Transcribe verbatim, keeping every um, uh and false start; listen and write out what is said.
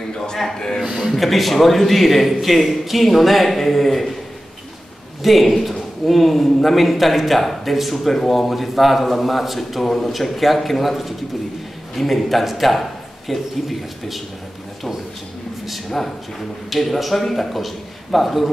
Ospite. Capisci? Voglio dire che chi non è eh, dentro una mentalità del superuomo, di vado, l'ammazzo e torno, cioè che, ha, che non ha questo tipo di, di mentalità, che è tipica spesso del rapinatore, per esempio professionale, cioè quello che vede la sua vita così, vado,